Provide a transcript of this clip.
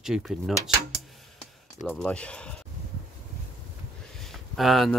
Stupid nuts. Lovely. And the